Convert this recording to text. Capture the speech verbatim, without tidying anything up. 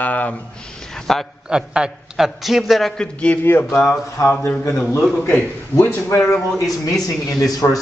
Um, a, a, a, a tip that I could give you about how they're gonna look. Okay, which variable is missing in this first